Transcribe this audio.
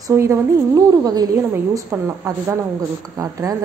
So இதை வந்து இன்னொரு வகையிலையும் நம்ம யூஸ் பண்ணலாம். அதுதான் நான் உங்களுக்கு காட்டுறேன்.